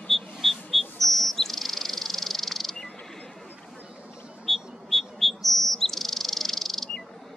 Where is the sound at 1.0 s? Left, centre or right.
Centre.